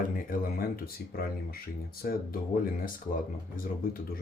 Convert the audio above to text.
Елемент у цій пральній машині. Це доволі нескладно і зробити дуже.